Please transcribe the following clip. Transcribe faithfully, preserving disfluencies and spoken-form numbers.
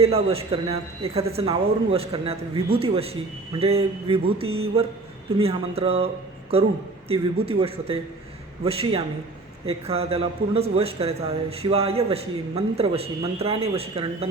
ला वश करण्यात, एखाद्याचं नावावरून वश करण्यात, विभूती वशी म्हणजे विभूतीवर तुम्ही हा मंत्र करून ती विभूती वश होते. वशीयामी, एखाद्याला पूर्णच वश करायचा आहे. शिवाय वशी, मंत्रवशी, मंत्राने वशीकरण.